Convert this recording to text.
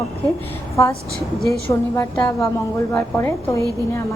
পক্ষে ফার্স্ট যে শনিবারটা বা মঙ্গলবার পড়ে, তো এই দিনে।